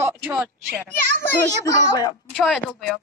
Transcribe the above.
Чо череп? Чо я долбойоб?